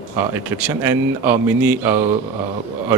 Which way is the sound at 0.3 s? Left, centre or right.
Centre.